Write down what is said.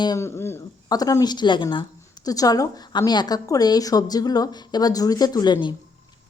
অতটা মিষ্টি লাগে না। তো চলো আমি এক এক করে এই সবজিগুলো এবার ঝুড়িতে তুলে নিই।